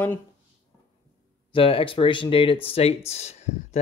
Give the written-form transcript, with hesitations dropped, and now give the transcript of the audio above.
The expiration date, it states